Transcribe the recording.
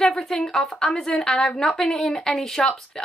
Everything off Amazon and I've not been in any shops. The